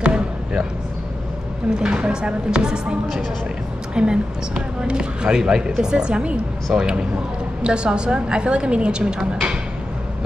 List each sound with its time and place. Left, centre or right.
0.0 s basketball bounce: centre
1.8 s speech: centre